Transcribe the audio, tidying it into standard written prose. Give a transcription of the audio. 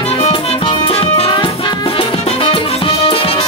(no speech)